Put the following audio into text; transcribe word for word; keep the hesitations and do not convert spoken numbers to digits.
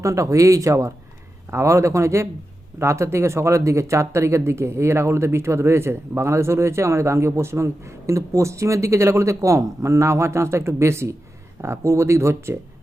হয়েইছে আবার। আবারও দেখুন, এই যে রাতের থেকে সকালের দিকে চার তারিখের দিকে এই এলাকাগুলোতে বৃষ্টিপাত রয়েছে, বাংলাদেশেও রয়েছে, আমাদের গাঙ্গেয় পশ্চিমবঙ্গ, কিন্তু পশ্চিমের দিকে জেলাগুলোতে কম, মানে না হওয়ার চান্সটা একটু বেশি, পূর্ব দিক ধরছে।